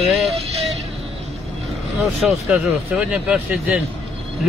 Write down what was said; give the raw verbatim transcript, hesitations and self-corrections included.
Ну, що скажу, сьогодні перший день.